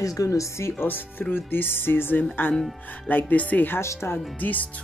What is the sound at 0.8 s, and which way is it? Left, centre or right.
Speech, left.